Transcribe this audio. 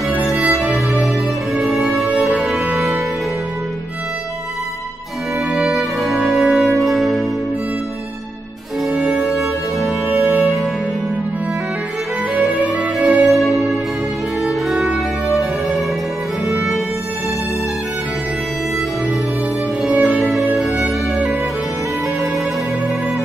(no speech)